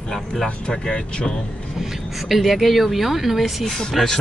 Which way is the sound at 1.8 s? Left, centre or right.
Centre.